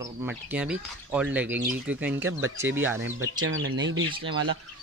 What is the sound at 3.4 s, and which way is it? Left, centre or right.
Speech, right.